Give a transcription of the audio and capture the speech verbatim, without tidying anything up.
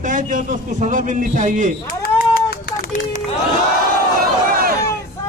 तय जल्द उसको सजा मिलनी चाहिए।